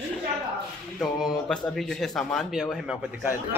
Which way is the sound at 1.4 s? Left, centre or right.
Centre.